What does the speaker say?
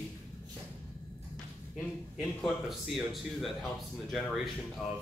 Input of CO2 that helps in the generation of